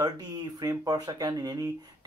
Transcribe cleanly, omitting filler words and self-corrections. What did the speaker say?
30 frame per second in any.